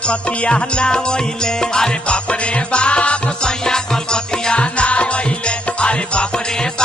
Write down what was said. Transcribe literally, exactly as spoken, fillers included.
कतिया ना वइले। अरे बाप रे बाप सैया कलकतिया ना अइले। अरे बाप रे।